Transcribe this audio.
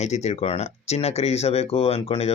ಮಾಹಿತಿ ತಿಳ್ಕೊಳ್ಳೋಣ. ಚಿನ್ನ ಖರೀದಿಸಬೇಕು ಅಂದ್ಕೊಂಡಿದ್ದ.